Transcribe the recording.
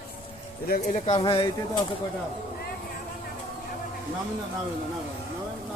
এটা এটা কার? হ্যাঁ, এটা তো আছে কয়টা? নামে না, নামে না, নামে না, নামে না।